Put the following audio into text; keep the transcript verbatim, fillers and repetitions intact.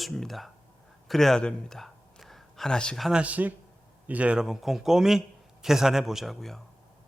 그래야 됩니다. 하나씩 하나씩 이제 여러분 꼼꼼히 계산해 보자고요.